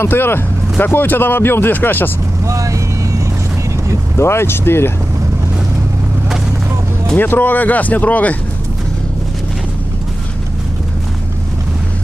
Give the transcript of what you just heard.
Пантера. Какой у тебя там объем движка сейчас? 2,4. 2,4. Не трогай газ, не трогай.